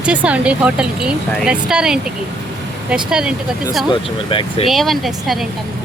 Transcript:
వచ్చేసామండి హోటల్కి, రెస్టారెంట్కి వచ్చేసాము. చూసుకోవచ్చు మీరు back side. A1 restaurant.